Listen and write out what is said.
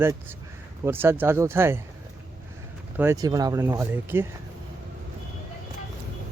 કદાચ વરસાદ ઝાઝો થાય તો અહીંથી પણ આપણે ન હાલી શકીએ.